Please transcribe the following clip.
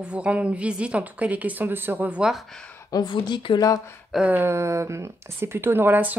Vous rendre une visite. En tout cas, il est question de se revoir. On vous dit que là, c'est plutôt une relation.